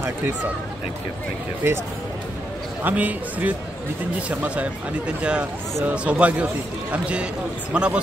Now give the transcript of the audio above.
हा trip. Thank you, thank you. Best. आम्ही श्री नितीनजी शर्मा साहेब आणि त्यांच्या सौभाग्यवती आमचे मनापासून.